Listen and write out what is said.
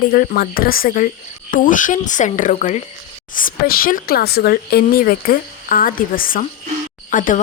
മദ്രസകൾ, tuition സെന്ററുകൾ, special ക്ലാസുകൾ എന്നിവയ്ക്ക് ആ ദിവസം അഥവാ.